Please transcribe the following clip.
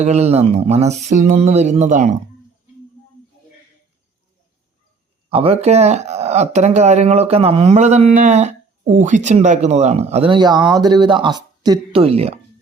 നിന്ന്, മനസ്സിൽ നിന്ന് വരുന്നതാണ്. അവയൊക്കെ അത്തരം കാര്യങ്ങളൊക്കെ നമ്മൾ തന്നെ ഊഹിച്ചുണ്ടാക്കുന്നതാണ്. അതിന് യാതൊരുവിധ അസ്തിത്വമില്ല.